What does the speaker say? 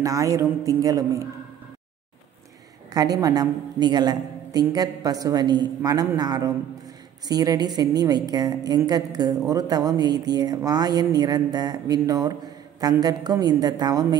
ஞாயிறும் திங்களுமே. கனிமணம் நிகழ திங்கட் பசுவனி மணம் நாறும் சீறடி சென்னி வைக்க எங்கட்கு ஒரு தவம் எய்திய வா என் இறந்த விண்ணோர் தங்கட்கும் இந்தத் தவம்.